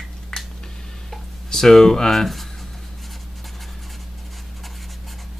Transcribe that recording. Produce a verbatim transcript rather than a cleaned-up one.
So, uh,